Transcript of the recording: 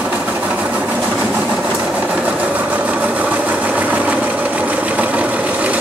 (no speech)